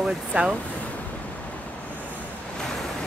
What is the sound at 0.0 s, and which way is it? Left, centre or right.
Speech, centre.